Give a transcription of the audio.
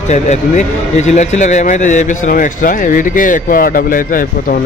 అవుతుంది. ఈ చిల్లర చిల్లర ఏమైతే చేపిస్తున్నామో ఎక్స్ట్రా వీటికే ఎక్కువ డబ్బులు అయితే అయిపోతా ఉన్నాయి.